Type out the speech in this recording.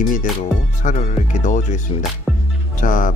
임의대로 사료를 이렇게 넣어 주겠습니다. 자,